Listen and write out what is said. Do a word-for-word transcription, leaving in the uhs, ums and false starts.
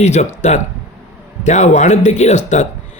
जगतात, त्या वाढत देखील असतात.